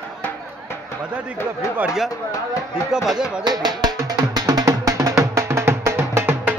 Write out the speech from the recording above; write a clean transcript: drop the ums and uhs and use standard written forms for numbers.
बजा डिग्गा फिर बढ़िया डिग्गा बजे बजे।